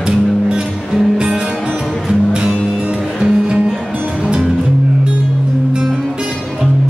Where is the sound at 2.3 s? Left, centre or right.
Right.